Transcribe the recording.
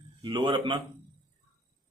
Lower अपना।